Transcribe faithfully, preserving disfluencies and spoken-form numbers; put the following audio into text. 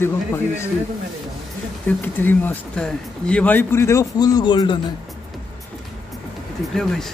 देखो भाई इसे, ये कितनी मस्त है ये भाई, पूरी देखो फुल गोल्डन है, ये देख रहे हो गाइस।